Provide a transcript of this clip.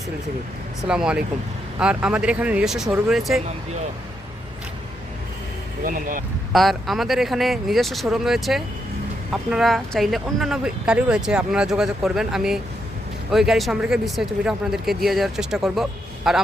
আসসালামু আলাইকুম। আর আমাদের এখানে নিজস্ব শোরুম রয়েছে। আর আমাদের এখানে নিজস্ব শোরুম রয়েছে। আপনারা চাইলে অন্যান্য গাড়িও রয়েছে, আপনারা যোগাযোগ করবেন। আমি ওই গাড়ি সম্পর্কে বিস্তারিত ভিডিও আপনাদেরকে দিয়ে দেওয়ার চেষ্টা করব। আর।